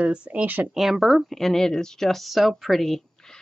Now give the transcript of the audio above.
Is Ancient Amber, and it is just so pretty.